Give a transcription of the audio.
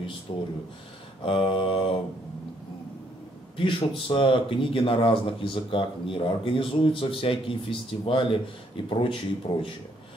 историю. Пишутся книги на разных языках мира, организуются всякие фестивали и прочее, и прочее.